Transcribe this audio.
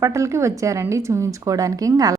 హాస్పిటల్కి వచ్చారండి చూపించుకోవడానికి. ఇంకా.